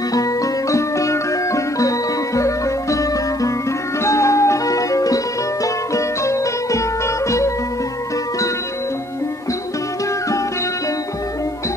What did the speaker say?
(no speech)